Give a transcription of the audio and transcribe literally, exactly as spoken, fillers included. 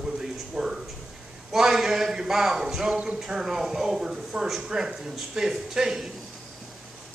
With these words. While you have your Bibles open, turn on over to First Corinthians fifteen.